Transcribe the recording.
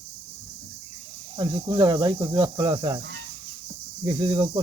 আমি বলছি, কোন জায়গায় ভাই? কই রথখোলা আছে। গেছি।